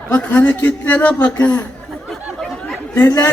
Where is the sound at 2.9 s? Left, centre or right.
Left.